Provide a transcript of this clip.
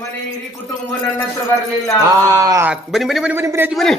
ಮನೆ ಹಿರಿ ಕುಟುಂಬ ನನ್ನ ಹತ್ರ ಬರಲಿಲ್ಲ. ಬನ್ನಿ ಬನ್ನಿ ಬನ್ನಿ ಬನ್ನಿ ಬನ್ನಿ ಅಜ್ಜಿ ಬನ್ನಿ.